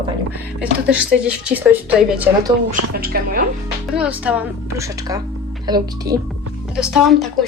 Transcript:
Więc to też chcę gdzieś wcisnąć tutaj, wiecie, na tą szafeczkę moją. Na pewno dostałam pluszeczka Hello Kitty. Dostałam taką